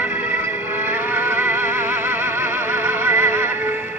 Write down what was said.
(no speech)